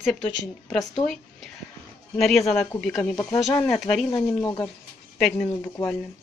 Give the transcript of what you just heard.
Рецепт очень простой. Нарезала кубиками баклажаны, отварила немного, 5 минут буквально.